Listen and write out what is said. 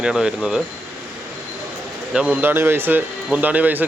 ഇങ്ങനെയാണ് വരുന്നത്. ഞാൻ മുന്താണി വൈസ്.